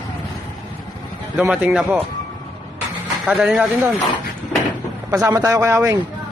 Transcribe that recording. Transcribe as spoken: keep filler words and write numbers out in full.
Dumating na po. Kadalhin natin doon. Pasama tayo kay Awing.